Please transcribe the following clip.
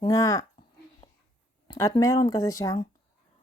Nga. At meron kasi siyang